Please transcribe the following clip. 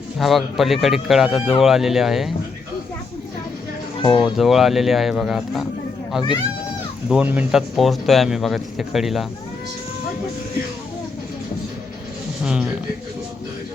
हा बघ, पलीकडे कड आता जवळ आलेले आहे. हो, जवळ आलेले आहे बघा. आता अगदी 2 मिनिटात पोहोचतोय आम्ही बघा तिथे कडीला.